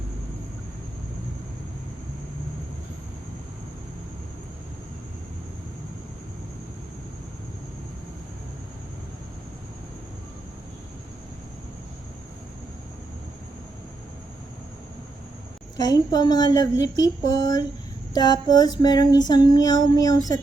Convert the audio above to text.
Kain po mga lovely people. Tapos merong isang meow meow sa